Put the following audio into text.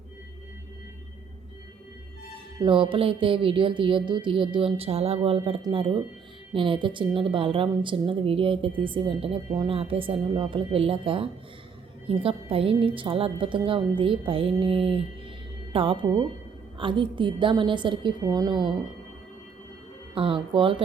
లోపలైతే వీడియోలు తీయొద్దు తీయొద్దు అని చాలా గోల పెడుతున్నారు. నేనైతే చిన్నది బాలరాముని చిన్నది వీడియో అయితే తీసి వెంటనే ఫోన్ ఆపేశాను. లోపలికి వెళ్ళాక ఇంకా పైన చాలా అద్భుతంగా ఉంది పైన టాపు. అది తీద్దామనేసరికి ఫోను గోల.